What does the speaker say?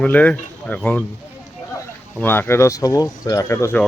মিলে এখন আমরা আখের রস খাবো, তাই আখের রসে।